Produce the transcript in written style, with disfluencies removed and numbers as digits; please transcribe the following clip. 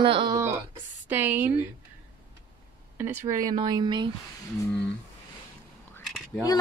Little stain, and it's really annoying me. You